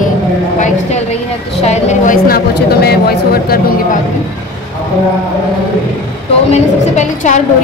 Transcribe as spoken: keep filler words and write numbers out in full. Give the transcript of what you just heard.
Bike चल रही है तो शायद मेरी वॉइस ना पहुँचे, तो मैं वॉइस ओवर कर दूँगी बाद में। तो मैंने सबसे पहले चार डोरी।